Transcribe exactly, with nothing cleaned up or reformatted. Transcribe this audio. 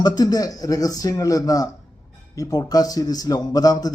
സമ്പത്തിന്റെ രഹസ്യങ്ങൾ എന്ന ഈ പോഡ്കാസ്റ്റ് സീരീസിലെ ഒമ്പതാമത്തെ.